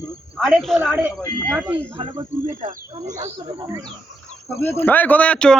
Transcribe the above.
আরে তোল, আরে ভালো করে তুলবি এটা। এই কোথায় যাচ্ছ?